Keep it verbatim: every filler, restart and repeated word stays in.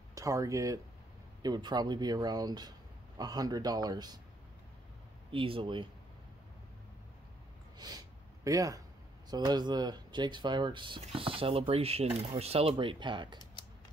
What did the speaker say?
Target, it would probably be around a hundred dollars easily. But yeah, so there's the Jake's Fireworks Celebration or Celebrate Pack.